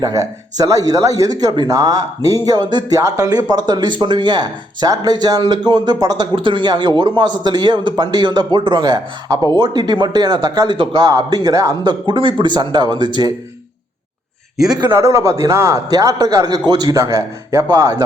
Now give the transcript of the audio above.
சில இதெல்லாம் எதுக்கு அப்படின்னா, நீங்கள் வந்து தியேட்டர்லேயும் படத்தை ரிலீஸ் பண்ணுவீங்க, சேட்டலைட் சேனலுக்கும் வந்து படத்தை கொடுத்துருவீங்க. அவங்க ஒரு மாதத்துலேயே வந்து பண்டிகை வந்தால் போட்டுருவாங்க. அப்போ ஓடிடி மட்டும் என்ன தக்காளி தொக்கா அப்படிங்கிற அந்த குடுமிப்பிடி சண்டை வந்துச்சு. இதுக்கு நடுவில் பார்த்தீங்கன்னா தியேட்டருக்காரங்க கோச்சிக்கிட்டாங்க. ஏப்பா இந்த